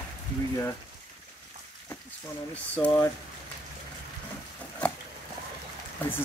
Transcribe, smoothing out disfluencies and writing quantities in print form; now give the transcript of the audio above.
Here we go. This one on this side. This is